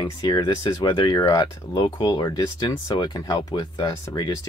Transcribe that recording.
Here, this is whether you're at local or distance, so it can help with some radio